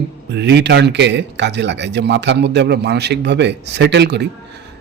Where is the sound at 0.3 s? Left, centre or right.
Right.